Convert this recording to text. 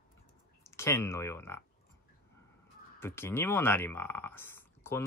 剣のような武器にもなります。この